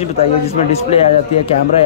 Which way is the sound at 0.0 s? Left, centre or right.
Left.